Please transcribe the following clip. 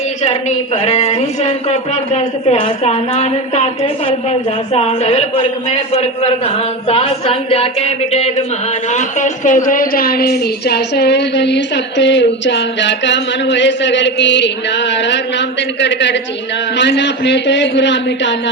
सरनी परै। जिन जन को प्रभ दरस प्यासा, नानक ताके बल बल जासा। सगल पुरख में पुरख प्रधान, साध संग जाके मिटे गुमान। आपस को जो जाने नीचा, सो गनियै सब ते ऊंचा। जाका मन होए सगल की रीना, हर हर नाम तिन घट घट चीना। मन अपने ते बुरा मिटाना।